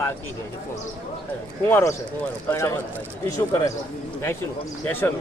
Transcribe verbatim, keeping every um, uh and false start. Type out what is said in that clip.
બાકી છે. કુંવારો છે? કુંવારો, પરણાવવાનો બાકી. એ શું કરે છે? ભેંસનું. ફેશન.